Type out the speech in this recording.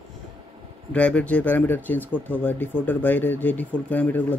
ড্রাইভের যে parameter change করতে হবে, ডিফল্টের বাইরে যে ডিফল্ট প্যারামিটারগুলো।